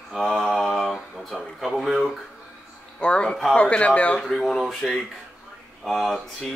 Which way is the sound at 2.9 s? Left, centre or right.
Left.